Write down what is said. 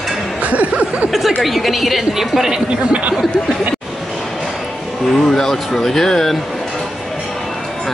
It's like, are you going to eat it? And then you put it in your mouth. Ooh, that looks really good.